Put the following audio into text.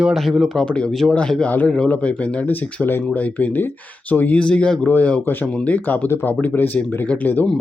విజయవాడ హైవేలో property, Vijayawada highway already develop అయిపోయింది అండి. 6 వే లైన్ కూడా అయిపోయింది. సో ఈజీగా గ్రో అయ్యే అవకాశం ఉంది. కాకపోతే ప్రాపర్టీ ప్రైస్ ఏం పెరగట్లేదు.